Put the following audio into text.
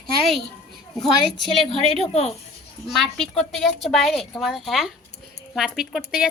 হ্যাঁ, ঘরের ছেলে ঘরে ঢোকো, মারপিট করতে যাচ্ছে বাইরে তোমার। হ্যাঁ, মারপিট করতে যাচ্ছে।